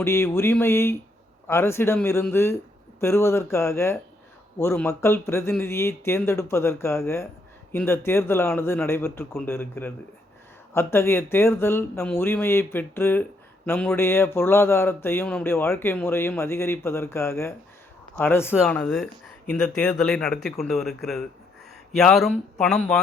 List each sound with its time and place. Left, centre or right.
0.0 s speech: centre